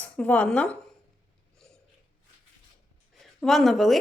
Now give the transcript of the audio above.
Ванна. Ванна велика.